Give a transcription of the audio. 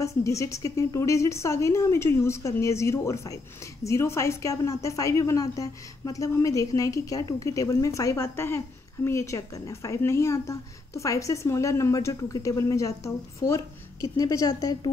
पास digits कितने, 2 digits आ गई ना हमें जो यूज़ करनी है, 0 और 5। 0 5 क्या बनाता है, 5 ही बनाता है। मतलब हमें देखना है कि क्या 2 की टेबल में 5 आता है, हमें ये चेक करना है। 5 नहीं आता तो 5 से स्मॉलर नंबर जो 2 की टेबल में जाता हो, 4 कितने पे जाता है, 2।